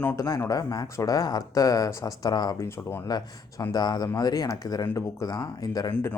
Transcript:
Note தான் என்னோடய மேக்ஸோட அர்த்த சாஸ்திரா அப்படின்னு சொல்லுவோம்ல. ஸோ அதை மாதிரி எனக்கு இது ரெண்டு புக்கு தான். இந்த ரெண்டு.